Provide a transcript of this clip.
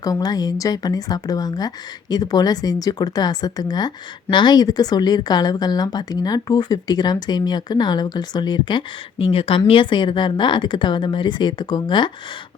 இருக்கவங்களாம் என்ஜாய் பண்ணி சாப்பிடுவாங்க. இது போல் செஞ்சு கொடுத்து அசத்துங்க. நான் இதுக்கு சொல்லியிருக்க அளவுகள்லாம் பார்த்தீங்கன்னா 250 கிராம் சேமியாவுக்கு நான் அளவுகள் சொல்லியிருக்கேன். நீங்கள் கம்மியாக செய்கிறதா இருந்தால் அதுக்கு தகுந்த மாதிரி சேர்த்துக்கோங்க.